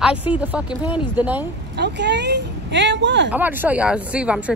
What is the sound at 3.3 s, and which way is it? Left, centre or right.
Speech, centre.